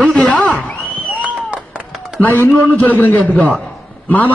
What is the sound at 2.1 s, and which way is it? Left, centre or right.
A man's voice, left.